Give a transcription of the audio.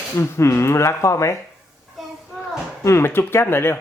อือหือรักพ่อไหม มาจุ๊บแก้มหน่อยเร็ว